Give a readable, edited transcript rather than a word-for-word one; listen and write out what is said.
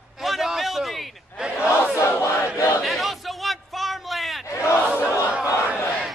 Want a building. And also want a building. And also want farmland. And also want farmland.